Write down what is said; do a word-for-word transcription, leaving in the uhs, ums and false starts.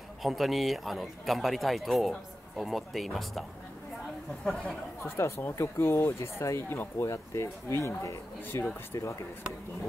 本当にあの頑張りたいと思っていました。そしたら、その曲を実際今こうやってウィーンで収録してるわけですけれども。